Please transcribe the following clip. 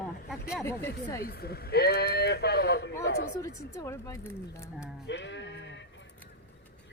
딱 빼, 뭐. 서 있어. 예, 따라왔습니다. 아, 저 소리 진짜 오랜만에 듣는다. 아. 예.